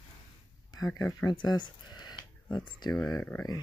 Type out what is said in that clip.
Pocket Princess. Let's do it right.